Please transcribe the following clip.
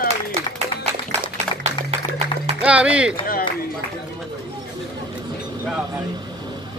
Gaby.